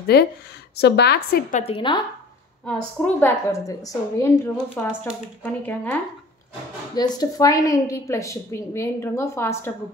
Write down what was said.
So back side பார்த்தீங்கன்னா screw back வருது. So வேண்டுறவங்க ஃபாஸ்ட்டாக புக் பண்ணிக்கோங்க. Just 590 plus shipping. வேண்டுறவங்க ஃபாஸ்ட்டாக புக்.